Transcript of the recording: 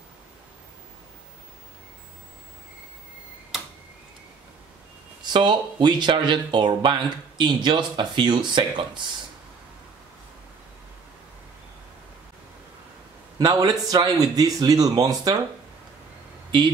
So we charged our bank in just a few seconds. Now let's try with this little monster. It